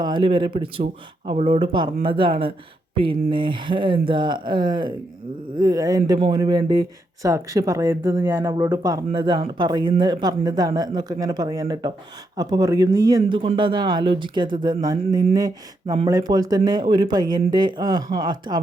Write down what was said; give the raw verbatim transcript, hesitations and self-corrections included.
കാല് വരെ പിടിച്ചു, അവളോട് പറഞ്ഞതാണ്. പിന്നെ എന്താ, എന്റെ മോന് വേണ്ടി സാക്ഷി പറയരുതെന്ന് ഞാൻ അവളോട് പറഞ്ഞതാണ്, പറയുന്ന പറഞ്ഞതാണ് എന്നൊക്കെ ഇങ്ങനെ പറയാൻ കേട്ടോ. അപ്പോൾ പറയും, നീ എന്തുകൊണ്ടത് ആലോചിക്കാത്തത്? നിന്നെ നമ്മളെപ്പോലെ തന്നെ ഒരു പയ്യന്റെ.